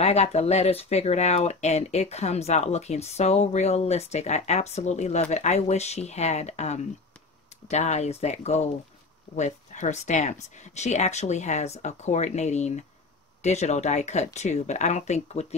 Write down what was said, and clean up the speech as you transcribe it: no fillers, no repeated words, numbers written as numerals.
I got the letters figured out, and it comes out looking so realistic. I absolutely love it. I wish she had dies that go with her stamps. She actually has a coordinating digital die cut too, but I don't think with